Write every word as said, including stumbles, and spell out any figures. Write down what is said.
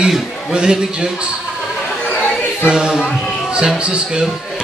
We're the Hypnic Jerks from San Francisco.